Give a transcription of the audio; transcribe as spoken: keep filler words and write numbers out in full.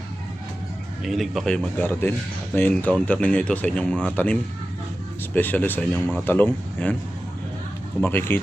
Mahilig ba kayo mag-garden? At na-encounter ninyo ito sa inyong mga tanim? Especially sa inyong mga talong. Yan. Kung makikita